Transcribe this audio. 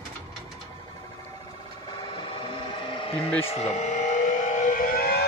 1500 ama.